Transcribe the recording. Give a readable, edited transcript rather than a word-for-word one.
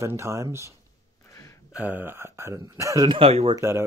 Times. I don't know how you work that out.